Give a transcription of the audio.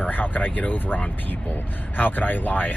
Or how could I get over on people? How could I lie?